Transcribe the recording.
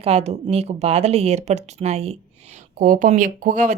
కాదు, నీకు బాధలు ఏర్పడుతున్నాయి. కోపం ఎక్కువగా.